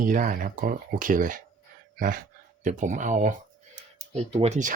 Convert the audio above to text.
ได้นะครับ ก็โอเคเลย นะ เดี๋ยวผมเอา ไอตัวที่